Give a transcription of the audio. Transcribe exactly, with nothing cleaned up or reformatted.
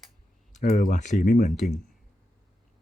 เออว่ะสีไม่เหมือนจริง